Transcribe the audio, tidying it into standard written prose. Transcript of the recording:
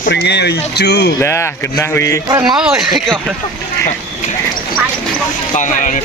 Pringe yo ijo. Lah, genah wi. Preng apa ya kok? Panganane.